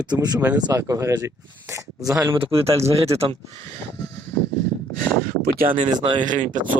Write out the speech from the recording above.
Тому що в мене сварка в гаражі. В загальному таку деталь зварити там потягне, не знаю, гривень 500.